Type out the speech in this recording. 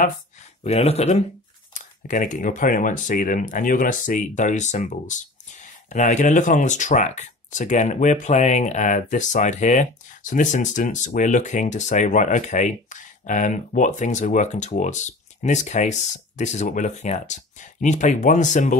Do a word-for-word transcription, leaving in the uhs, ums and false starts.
We're gonna look at them. Again, your opponent won't see them, and you're gonna see those symbols. And now you're gonna look along this track. So again, we're playing uh, this side here. So in this instance, we're looking to say, right, okay, um, what things are we working towards? In this case, this is what we're looking at. You need to play one symbol.